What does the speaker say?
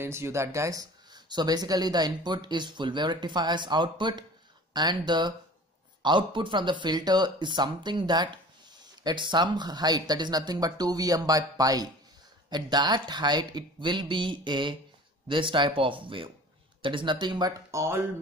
You that, guys. So basically the input is full wave rectifier's output, and the output from the filter is something that at some height, that is nothing but 2Vm by pi. At that height it will be a this type of wave, that is nothing but all.